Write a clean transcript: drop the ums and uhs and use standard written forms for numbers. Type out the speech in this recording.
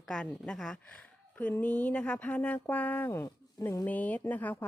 กันนะคะ ผืนนี้นะคะผ้าหน้ากว้าง 1 เมตรนะคะ